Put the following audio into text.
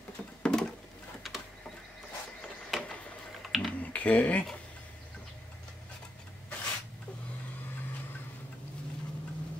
Okay.